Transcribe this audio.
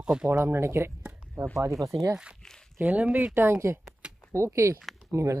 பக்கம் போகலாம்னு நினைக்கிறேன். பாதி பசங்க கிளம்பிட்டாங்க. ஓகே, இனிமேல்.